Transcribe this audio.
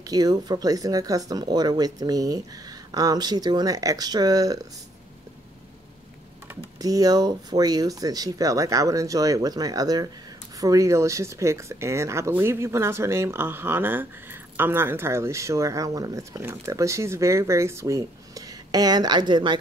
You for placing a custom order with me. She threw in an extra deal for you since she felt like I would enjoy it with my other Fruity Delicious picks. And I believe you pronounce her name Ahana. I'm not entirely sure. I don't want to mispronounce it, but she's very, very sweet. And I did my